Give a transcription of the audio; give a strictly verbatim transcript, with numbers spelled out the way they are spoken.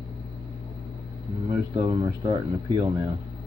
Most of them are starting to peel now.